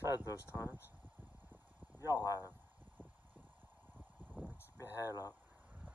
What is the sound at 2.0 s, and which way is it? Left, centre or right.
Speech, left.